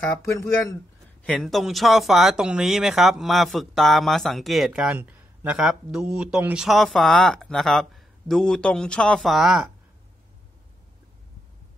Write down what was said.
ครับเพื่อนๆเห็นตรงช่อฟ้าตรงนี้ไหมครับ มาฝึกตามาสังเกตกันนะครับ ดูตรงช่อฟ้านะครับ ดูตรงช่อฟ้า